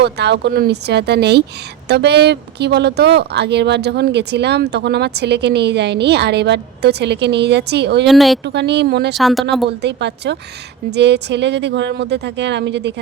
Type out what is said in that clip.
তাও কোনো নিশ্চয়তা নেই। তবে কি বলতো, আগের বার যখন গেছিলাম তখন আমার ছেলেকে নিয়ে যাইনি, আর এবার তো ছেলেকে নিয়ে যাচ্ছি, ওই জন্য একটুখানি মনে সান্ত্বনা বলতেই পারছো যে ছেলে যদি ঘরের মধ্যে থাকে আর আমি যদি।